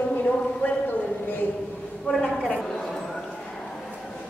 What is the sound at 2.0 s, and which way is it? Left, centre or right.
Speech, centre.